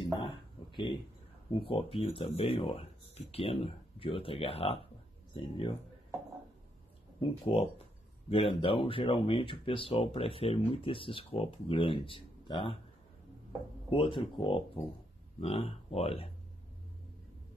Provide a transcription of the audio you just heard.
Ok? Um copinho também, ó, pequeno, de outra garrafa, entendeu? Um copo grandão, geralmente o pessoal prefere muito esses copos grandes, tá? Outro copo, né? Olha.